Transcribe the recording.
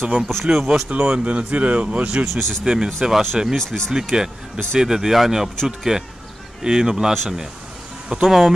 Vam pošljijo v vaš telo in da nadzirajo vaš živčni sistem in vse vaše misli, slike, besede, dejanja, občutke in obnašanje. Pa to imamo.